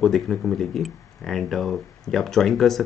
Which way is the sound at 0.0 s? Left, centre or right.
Centre.